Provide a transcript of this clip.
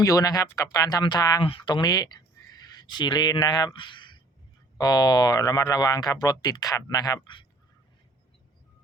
อยู่นะครับ กับการทำทางตรงนี้ สี่เลนนะครับ ก็ระมัดระวังครับรถติดขัดนะครับ